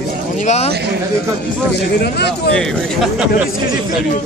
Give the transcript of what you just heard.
On y va? T'as vu ce que j'ai fait?